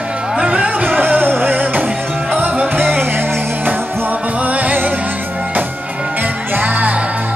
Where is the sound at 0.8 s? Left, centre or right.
Right.